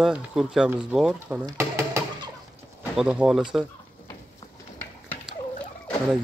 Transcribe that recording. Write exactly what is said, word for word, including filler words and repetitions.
Kurkamiz bor, mana. Xudo xohlasa. Mana.